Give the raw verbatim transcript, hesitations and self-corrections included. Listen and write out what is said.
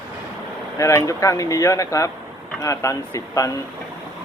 แม่แรงยกข้างนี่มีเยอะนะครับ ห้า ตัน สิบ ตัน